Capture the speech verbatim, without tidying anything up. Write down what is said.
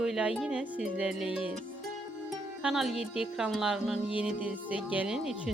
Yine sizlerleyiz. Kanal yedi ekranlarının yeni dizisi Gelin üçüncü.